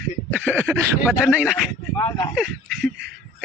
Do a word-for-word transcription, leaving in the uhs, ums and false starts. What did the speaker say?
પથ્થર નહીં નાખે.